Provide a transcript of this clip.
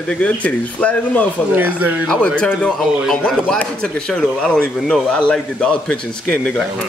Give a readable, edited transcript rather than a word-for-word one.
Nigga, her titties flat as a motherfucker. I was turned on. I wonder why she took her shirt off. I don't even know. I liked it. I was pinching skin, nigga. Like,